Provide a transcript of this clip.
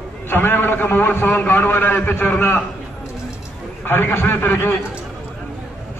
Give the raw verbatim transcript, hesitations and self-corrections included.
ചമയവിളക്ക് മഹോത്സവം കാണുവാനായി എത്തിച്ചേർന്ന ഹരികൃഷ്ണനെ തിരക്കി.